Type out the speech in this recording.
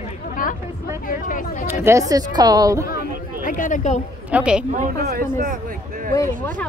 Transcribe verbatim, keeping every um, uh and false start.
Huh? This is called. Um, I gotta go. Okay. My husband is waiting. What happened?